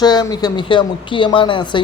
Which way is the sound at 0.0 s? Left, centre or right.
Centre.